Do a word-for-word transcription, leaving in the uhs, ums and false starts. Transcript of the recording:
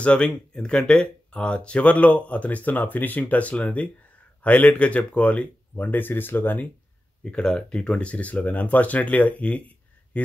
Deserving. ఎందుకంటే ఆ చివర్లో అతను ఇస్తున్న ఫినిషింగ్ టచ్లు అనేది హైలైట్గా చెప్పుకోవాలి వన్ డే సిరీస్లో కానీ ఇక్కడ టీ ట్వంటీ సిరీస్లో కానీ. అన్ఫార్చునేట్లీ ఈ.